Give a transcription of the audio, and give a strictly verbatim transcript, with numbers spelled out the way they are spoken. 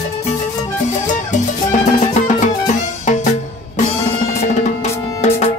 (no speech)